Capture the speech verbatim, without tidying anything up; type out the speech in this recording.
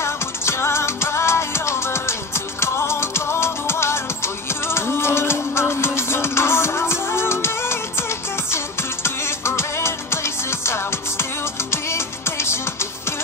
I would jump right over into cold, cold water for you. Tell me, take us into different places. I would still be patient with you.